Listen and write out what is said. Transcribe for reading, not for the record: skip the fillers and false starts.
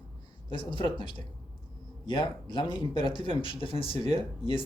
To jest odwrotność tego. Dla mnie imperatywem przy defensywie jest